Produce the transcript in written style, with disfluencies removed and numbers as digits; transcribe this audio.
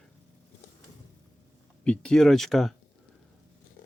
П'ятірочка.